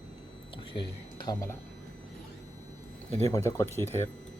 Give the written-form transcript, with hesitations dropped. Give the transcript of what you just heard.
โอเค เข้ามาละ ทีนี้ผมจะกด key test.